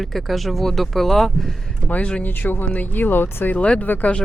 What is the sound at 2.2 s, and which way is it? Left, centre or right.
Speech, left.